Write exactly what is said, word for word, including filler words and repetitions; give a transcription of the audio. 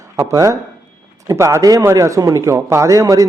அப்போ இப்போ அதே மாதிரி அசூம் பண்ணிக்கோ. இப்போ அதே மாதிரி.